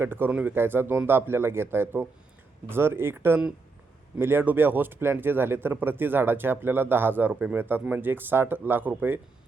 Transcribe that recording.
Cut करून विकायचा, दोनदा आपल्याला घेता येतो. जर 1 टन मिलिया डुबिया होस्ट प्लॅन्टचे झाले तर प्रति झाडाचे आपल्याला 10,000 रुपये मिळतात, म्हणजे एक 60 लाख रुपये.